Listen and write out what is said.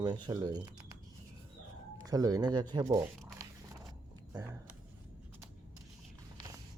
ไหมเฉลย เฉลยน่าจะแค่บอก